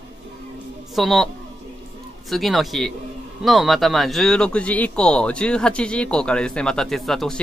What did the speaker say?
その次の日のまたまあ16時以降、18時以降からですね、また手伝ってほしい。